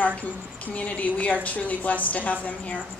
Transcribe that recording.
Our community, we are truly blessed to have them here.